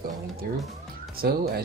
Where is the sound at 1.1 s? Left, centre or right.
Right.